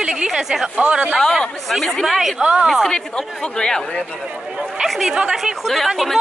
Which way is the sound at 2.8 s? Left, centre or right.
Centre.